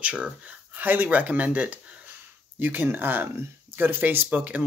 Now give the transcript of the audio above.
Highly recommend it. You can go to Facebook and